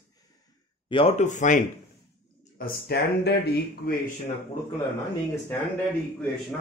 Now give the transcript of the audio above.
You have to find a standard equation. கொடுக்கலன்னா நீங்க standard ஈக்குவேஷனை.